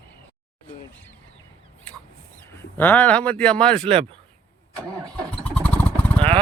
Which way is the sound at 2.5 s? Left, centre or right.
Centre.